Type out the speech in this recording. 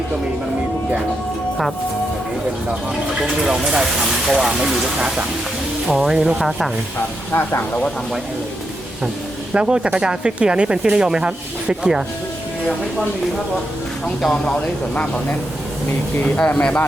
ก็มีมันมีทุกอย่าง ครับ แบบนี้เป็นเราพวกนี้เราไม่ได้ทำเพราะว่าไม่มีลูกค้าสั่ง อ๋อไม่มีลูกค้าสั่ง ครับ ถ้าสั่งเราก็ทำไว้ให้เลย ครับแล้วพวกจักรยาน fixed gear นี่เป็นที่นิยมไหมครับ fixed gear เกียร์ไม่ค่อยมีครับเพราะต้องจองเราในส่วนมากเขาแน่นมีกีแม่บ้าน